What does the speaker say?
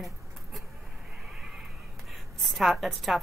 That's a top.